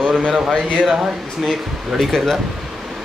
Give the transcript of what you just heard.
और मेरा भाई ये रहा, इसने एक घड़ी खरीदा।